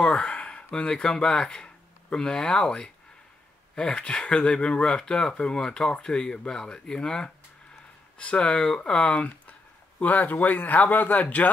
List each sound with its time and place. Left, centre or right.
0.0 s a sound: centre
0.4 s speech: centre
9.2 s speech: left